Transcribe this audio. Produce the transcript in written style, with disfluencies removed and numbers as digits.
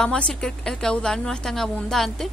Vamos a decir que el caudal no es tan abundante.